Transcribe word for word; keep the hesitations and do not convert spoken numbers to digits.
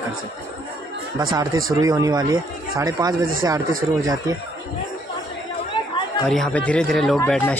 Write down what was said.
कर सकते हैं। बस आरती शुरू ही होने वाली है, साढ़े पाँच बजे से आरती शुरू हो जाती है और यहाँ पे धीरे धीरे लोग बैठना।